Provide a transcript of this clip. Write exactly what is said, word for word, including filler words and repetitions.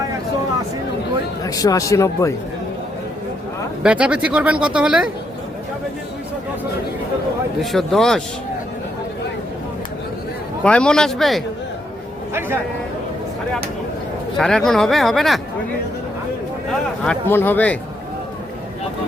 একশো আশি নব্বই। বেচাবেচি করবেন কত হলে? দুশো দশ। কয় মন আসবে? সাড়ে আট মন হবে? হবে না, আট মন হবে।